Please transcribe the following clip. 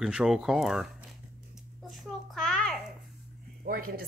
Control car. Control car. Or it can just.